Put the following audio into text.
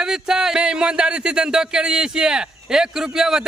આવી જ છે. અમે ઈમાનદારીથી ધંધો કરીએ છીએ, એક રૂપિયો.